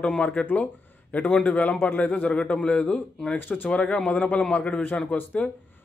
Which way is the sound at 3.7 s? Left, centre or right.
Centre.